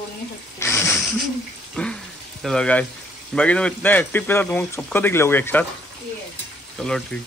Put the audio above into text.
नहीं सकते। चलो गाइस, बाकी तुम इतना एक्टिव के साथ तुम सबको देख लोगे एक साथ। चलो ठीक।